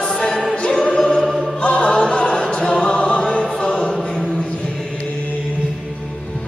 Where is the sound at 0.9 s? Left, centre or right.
Centre.